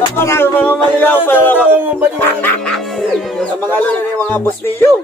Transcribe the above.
Mga malilaw pa. Sa mga lolo ni mga boss niyo.